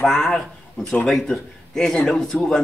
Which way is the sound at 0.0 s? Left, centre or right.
Centre.